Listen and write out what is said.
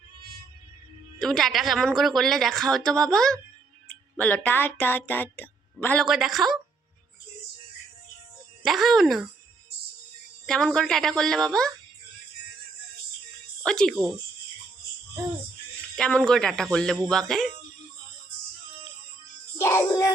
তুমি টাটা কেমন করে করলে দেখাও তো বাবা, বলো টাটা টাটা, ভালো করে দেখাও, দেখাও না কেমন করে টাটা করলে বাবা। ও চিকু, কেমন করে টাটা করলে বুবাকে?